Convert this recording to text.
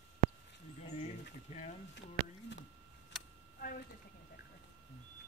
Are you going to aim at the cans, Laureen? I was just taking a picture.